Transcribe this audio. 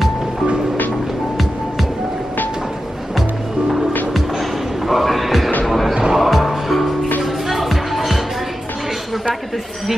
Okay, so we're back at this